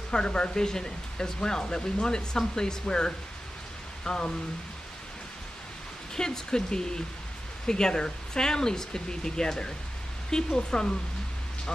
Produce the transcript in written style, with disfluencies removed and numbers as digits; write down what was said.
Part of our vision as well, that we wanted someplace where kids could be together, families could be together, people from